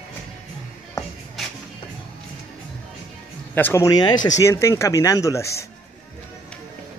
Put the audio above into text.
Las comunidades se sienten caminándolas.